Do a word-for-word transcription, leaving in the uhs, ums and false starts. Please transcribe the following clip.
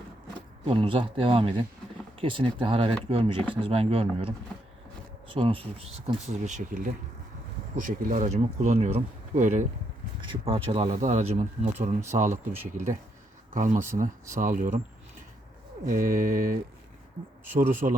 Yolunuza devam edin. Kesinlikle hararet görmeyeceksiniz. Ben görmüyorum. Sorunsuz, sıkıntısız bir şekilde bu şekilde aracımı kullanıyorum. Böyle küçük parçalarla da aracımın motorunun sağlıklı bir şekilde kalmasını sağlıyorum. Ee, sorusu olan